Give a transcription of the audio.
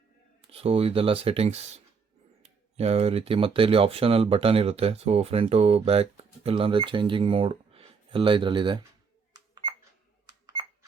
So ಇದೆಲ್ಲ settings ಯಾವ್ಯಾವ ರೀತಿ. ಮತ್ತು ಇಲ್ಲಿ ಆಪ್ಷನಲ್ ಬಟನ್ ಇರುತ್ತೆ. So front, back, ಇಲ್ಲಾಂದರೆ ಚೇಂಜಿಂಗ್ ಮೋಡ್ ಎಲ್ಲ ಇದರಲ್ಲಿದೆ.